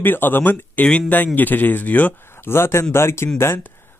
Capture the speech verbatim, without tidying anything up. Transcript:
Bir adamın evinden geçeceğiz diyor. Zaten Darkin'den.